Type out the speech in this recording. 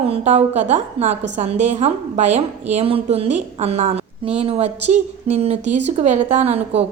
ఉంటావు కదా! నాకు సందేహం, భయం ఏముంటుంది? అన్నాను. నేను వచ్చి నిన్ను తీసుకు వెళతాననుకోకు.